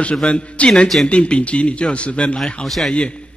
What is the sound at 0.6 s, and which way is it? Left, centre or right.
A man's voice, left.